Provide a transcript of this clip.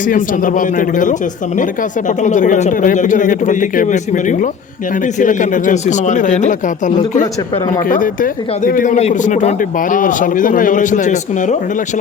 CM Chandrababu Naidu గారు మరి కాసేపట్లో జరిగే, అంటే రేపు జరిగేటువంటి కేబినెట్ మీటింగ్ లో ఆయన కీలక నిర్ణయం తీసుకుని రైతుల ఖాతాల్లోకి కూడా చెప్పారన్నమాట. ఏదైతే ఇక అదే విధంగా కురిసినటువంటి భారీ వర్షాలకు విధంగా ఎవరైతే చేసుకున్నారో 2 లక్షల.